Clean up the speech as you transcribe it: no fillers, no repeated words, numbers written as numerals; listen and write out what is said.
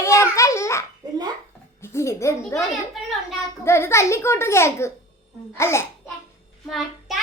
കേക്കല്ല. പിന്നെ? ഇതെന്തോ ഇതൊരു തല്ലിക്കൂട്ട് കേക്ക് അല്ലേ? മുട്ട.